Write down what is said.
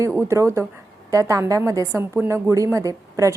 उतरवतो त्या तांब्यामध्ये संपूर्ण गुढीमध्ये.